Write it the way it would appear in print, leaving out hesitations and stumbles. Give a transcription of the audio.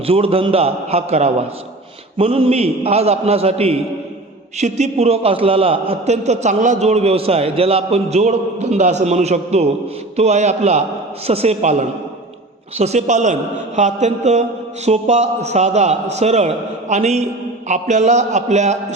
जोडधंदा हा करावाच. म्हणून मी आज आपणासाठी शेतीपूरक असलेला अत्यंत चांगला जोड व्यवसाय, ज्याला आपण जोडधंदा असं म्हणू शकतो, तो आहे आपला ससेपालन. ससेपालन हा अत्यंत सोपा, साधा, सरळ आणि आपल्याला आपल्या.